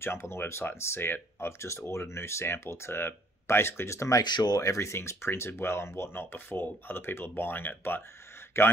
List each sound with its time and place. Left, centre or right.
0.0 s speech: left
4.4 s speech: left
8.5 s speech: left